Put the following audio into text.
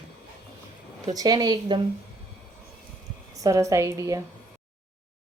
તો છે ને એકદમ સરસ આઈડિયા.